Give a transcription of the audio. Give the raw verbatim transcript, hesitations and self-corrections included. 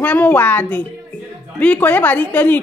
Hwemu wa dị. Biko yebara ikpe.